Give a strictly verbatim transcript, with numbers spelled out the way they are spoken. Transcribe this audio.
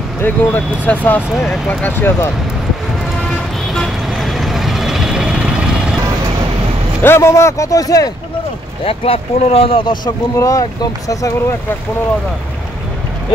এই গরুটা একটু ছেঁচা আছে, এক লাখ আশি হাজার। এ মামা কত হয়েছে? এক লাখ পনেরো হাজার। দর্শক বন্ধুরা একদম ছেঁচা গরু, এক লাখ পনেরো হাজার।